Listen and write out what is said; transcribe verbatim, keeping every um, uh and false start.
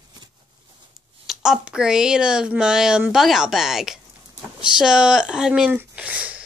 Upgrade of my um, bug out bag. So, I mean,